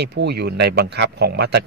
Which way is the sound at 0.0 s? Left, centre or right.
Right.